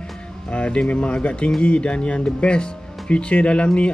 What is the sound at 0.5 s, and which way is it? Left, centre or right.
Speech, left.